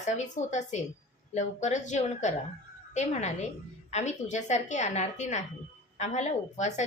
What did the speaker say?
कासावीस होत असेल. लवकरच जेवण करा. ते म्हणाले, आम्ही तुझ्यासारखे अनार्थी नाही. आम्हाला उपवासाची.